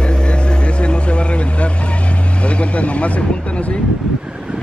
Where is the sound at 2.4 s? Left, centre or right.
Left.